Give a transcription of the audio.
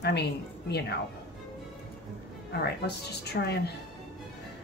I mean, you know. All right, let's just try and...